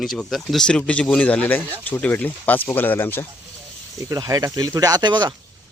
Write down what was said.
फक्त दुसरी उपटीची बोनी झालेली आहे. छोटी भेटली, पाच पोकाला झाले आमच्या इकडं. हाय टाकलेली थोडी आत आहे बघा.